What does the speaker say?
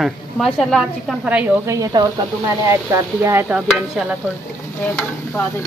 माशाल्लाह chicken fry हो गई है तो और कद्दू मैंने ऐड कर दिया है। तो अभी इंशाल्लाह थोड़ी देर बाद।